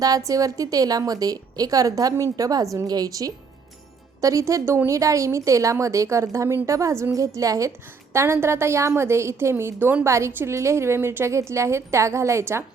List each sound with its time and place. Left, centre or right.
0.0 s a woman's voice: right
8.1 s a woman's voice: right